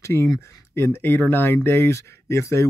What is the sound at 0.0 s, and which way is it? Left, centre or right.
Speech, left.